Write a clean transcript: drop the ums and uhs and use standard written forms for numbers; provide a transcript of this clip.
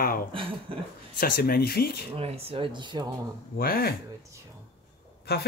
Ça, c'est magnifique. Ouais, ça va être différent, hein. Ouais. Ça va être différent. Parfait.